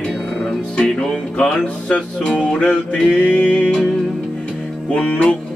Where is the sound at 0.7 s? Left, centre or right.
Centre.